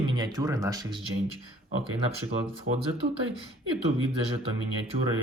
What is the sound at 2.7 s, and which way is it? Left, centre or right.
Speech, right.